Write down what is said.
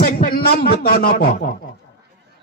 Sing enom beto napa?